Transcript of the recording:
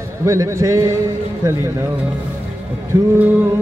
ဝေလထဲ ထလီနော ထူ